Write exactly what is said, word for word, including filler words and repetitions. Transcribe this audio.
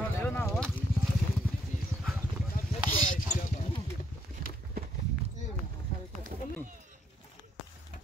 Valeu na hora.